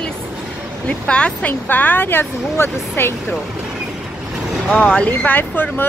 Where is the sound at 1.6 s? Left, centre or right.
Left.